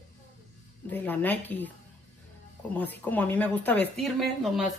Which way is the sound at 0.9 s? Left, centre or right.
Centre.